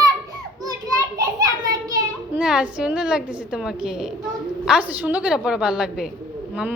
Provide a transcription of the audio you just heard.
না, সুন্দর লাগতেছে তোমাকে। আচ্ছা, সুন্দর করে পরে ভালো লাগবে। মাম্মা।